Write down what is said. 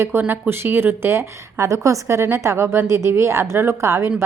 ಅನ್ನೋ ಖುಷಿ ಇರುತ್ತೆ, ಅದಕ್ಕೋಸ್ಕರನೇ ತಗೊಬಂದಿದ್ದೀವಿ. ಅದರಲ್ಲೂ ಕಾವಿನ.